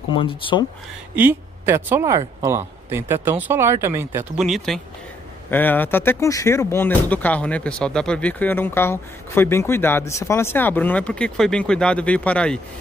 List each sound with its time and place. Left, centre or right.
0.1 s speech: left
1.1 s speech: centre